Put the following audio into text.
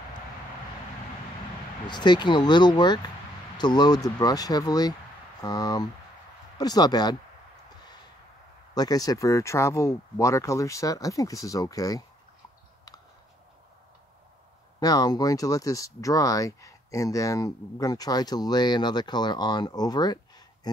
It's taking a little work to load the brush heavily, but it's not bad. Like I said, for a travel watercolor set, I think this is okay. Now I'm going to let this dry, and then I'm going to try to lay another color on over it.